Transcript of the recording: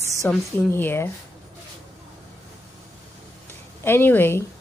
Something here. Anyway.